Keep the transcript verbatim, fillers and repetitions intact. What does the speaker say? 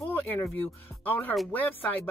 Full interview on her website.